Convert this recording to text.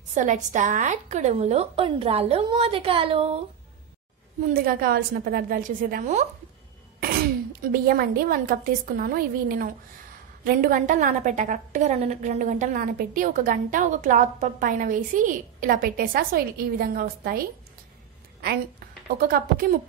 So let start. కుడుములు, ఉండ్రాళ్ళు, మోదకాలు. ముందుగా కావాల్సిన పదార్థాలు చూసేద్దాము. బియ్యం అండి 1 కప్ తీసుకున్నాను. ఇవి నేను 2 గంటలు నానబెట్టా. కరెక్ట్గా రెండు గంటలు నానబెట్టి ఒక గంట ఒక క్లాత్ పైన వేసి ఇలా పెట్టేసా. సో ఈ విధంగా వస్తాయి. అండ్ ఒక కప్పుకి